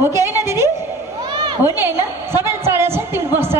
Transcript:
हो कि होइन दिदी? हो नि होइन? सबैले चढेको छ नि तिम्रो बस।